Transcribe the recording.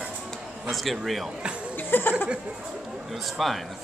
Let's get real. It was fine. The